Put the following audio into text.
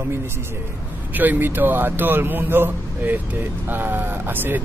2017. Yo invito a todo el mundo a hacer.